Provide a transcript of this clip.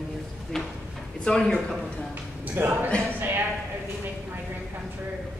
It's on here a couple of times. I was gonna say, I'd be making my dream come true.